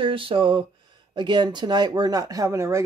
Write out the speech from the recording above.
So again, tonight we're not having a regular.